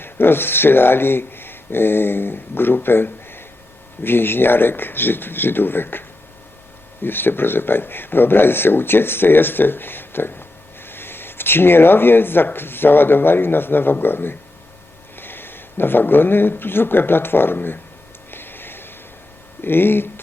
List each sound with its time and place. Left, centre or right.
0.0 s speech: left
18.3 s a sound: left
19.6 s speech: left